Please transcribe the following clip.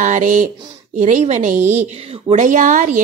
இறைவனை உடையார்.